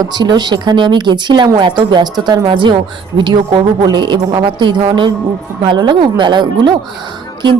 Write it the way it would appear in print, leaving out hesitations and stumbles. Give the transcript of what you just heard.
হচ্ছিল, সেখানে আমি গেছিলাম। ও এত ব্যস্ততার মাঝেও ভিডিও করব বলে, এবং আমার তো এই ধরনের খুব ভালো লাগে মেলাগুলো। কিন্তু।